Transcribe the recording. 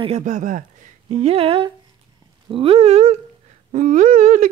I got Baba. Yeah. Woo. Woo. Look.